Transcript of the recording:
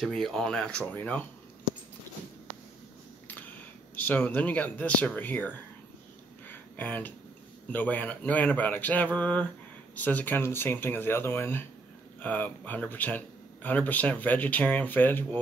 To be all natural, you know? So then you got this over here. And no antibiotics ever. Says it kind of the same thing as the other one. 100% vegetarian fed.